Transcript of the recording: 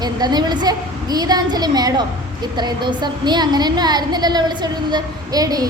എന്താ നീ വിളിച്ചേ? ഗീതാഞ്ജലി മേഡോ? ഇത്രയും ദിവസം നീ അങ്ങനെയൊന്നും ആയിരുന്നില്ലല്ലോ വിളിച്ചോണ്ടിരുന്നത്. എടി,